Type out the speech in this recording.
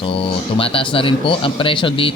So tumataas na rin po ang presyo dito.